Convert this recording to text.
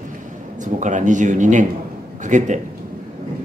そこから22年かけて。